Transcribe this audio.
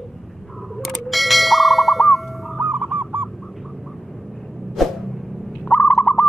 (no speech)